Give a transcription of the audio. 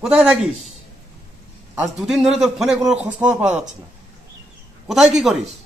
কোথায় থাকিস? আজ দুদিন ধরে তোর ফোনে কোনো খোঁজ খবর পাওয়া যাচ্ছে না। কোথায় কি করিস?